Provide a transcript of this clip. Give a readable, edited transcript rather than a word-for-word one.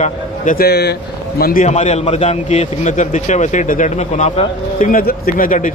जैसे मंदी हमारी अलमरजान की सिग्नेचर डिश है, वैसे ही डेजर्ट में कुनाफा सिग्नेचर डिश।